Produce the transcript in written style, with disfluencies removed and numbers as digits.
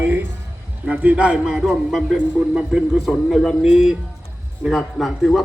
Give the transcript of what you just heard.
นะที่ได้มาร่วมบำเพ็ญบุญบำเพ็ญกุศลในวันนี้ นะครับนะถือว่า